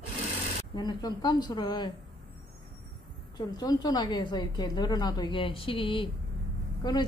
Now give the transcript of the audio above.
얘는 좀 땀수를 좀 쫀쫀하게 해서 이렇게 늘어놔도 이게 실이 끊어지.